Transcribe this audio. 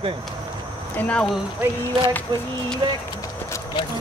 And I was way back, way back.